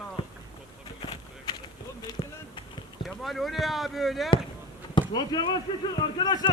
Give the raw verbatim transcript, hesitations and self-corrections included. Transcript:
Kemal o ne abi öyle? Çok yavaş geçiyor arkadaşlar.